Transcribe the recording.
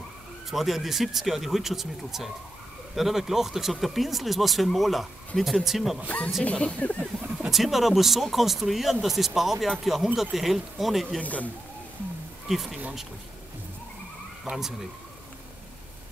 Das war der in die 70er Jahre, die Holzschutzmittelzeit. Der hat aber gelacht, hat gesagt, der Pinsel ist was für einen Maler, nicht für einen Zimmermann, für einen Zimmerer. Der Zimmerer muss so konstruieren, dass das Bauwerk Jahrhunderte hält, ohne irgendeinen giftigen Anstrich. Wahnsinnig.